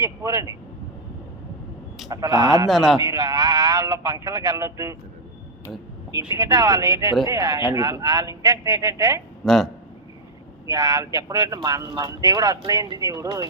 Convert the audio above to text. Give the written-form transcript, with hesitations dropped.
చెప్పుకోరండి అసలు. కాదు నాన్న. మీరు వాళ్ళ ఫంక్షన్లకు వెళ్ళొద్దు, ఎందుకంటే వాళ్ళు ఏంటంటే వాళ్ళ ఇంటెన్షన్ ఏంటంటే వాళ్ళు చెప్పడం ఏంటంటే మన దేవుడు అసలైంది దేవుడు.